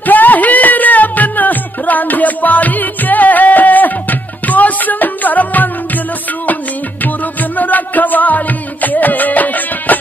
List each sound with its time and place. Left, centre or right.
0.0 s music: left